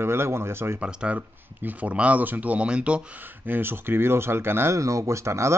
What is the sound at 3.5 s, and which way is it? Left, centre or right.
Speech, right.